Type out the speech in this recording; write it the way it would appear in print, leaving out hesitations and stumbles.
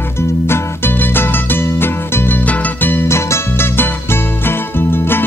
(no speech)